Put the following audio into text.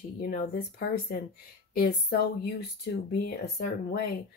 You know, this person is so used to being a certain way.